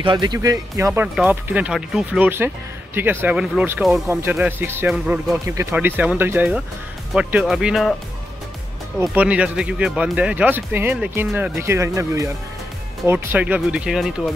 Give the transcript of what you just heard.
दिखा दे, क्योंकि यहाँ पर टॉप कितने 32 फ्लोर्स हैं, ठीक है। 7 फ्लोर्स का और काम चल रहा है, 6-7 फ्लोर का, क्योंकि 37 तक जाएगा। बट अभी ना ऊपर नहीं जा सकते क्योंकि बंद है। जा सकते हैं लेकिन दिखेगा नहीं ना व्यू यार, आउटसाइड का व्यू दिखेगा नहीं। तो।